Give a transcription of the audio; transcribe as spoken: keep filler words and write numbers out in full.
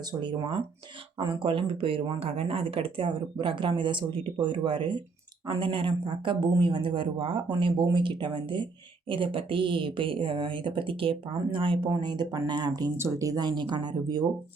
சொல்லிடுவான். அவன் குழம்பி போயிடுவான் ககன். அதுக்கடுத்து அவர் ரகுராம் இதை சொல்லிட்டு போயிடுவார். அந்த நேரம் பார்க்க பூமி வந்து வருவாள். உடனே பூமி கிட்ட வந்து இதை பற்றி பே இதை பற்றி கேட்பான், நான் எப்போ உன்னை இது பண்ணேன் அப்படின்னு சொல்லிட்டு. இதுதான் இன்றைக்கான ரிவ்யூ.